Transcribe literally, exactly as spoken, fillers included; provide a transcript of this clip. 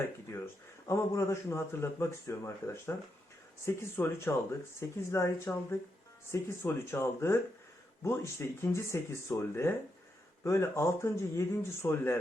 Gidiyoruz. Ama burada şunu hatırlatmak istiyorum arkadaşlar. sekiz solü çaldık, sekiz la'yı çaldık, sekiz solü çaldık. Bu işte ikinci sekiz solde böyle altıncı yedinci soller.